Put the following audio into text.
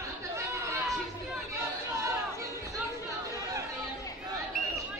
На татами для чистой победы.